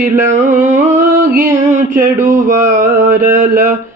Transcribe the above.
లంఘించెడు వారల.